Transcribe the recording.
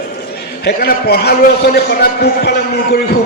সেইকাৰণে পঢ়া ল'ৰা ছোৱালী সদায় পূব ফালে মূৰ কৰি।